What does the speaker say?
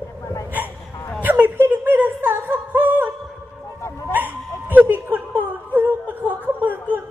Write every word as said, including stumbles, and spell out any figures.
ทำไมพี่ถึงไม่รักษาคำพูด พี่เป็นคนบอกให้ลูกมาขอขมาก่อน